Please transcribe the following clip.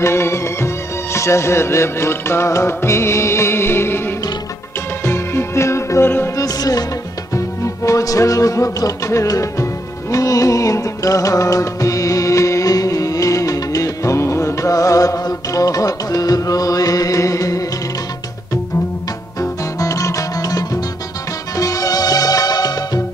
शहर बुता की। दिल दर्द से बोझल हो तो फिर नींद कहाँ की। हम रात बहुत रोए।